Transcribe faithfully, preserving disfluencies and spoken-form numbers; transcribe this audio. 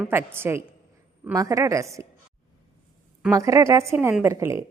பச்சை. மகர ராசி. மகர ராசி நண்பர்களே.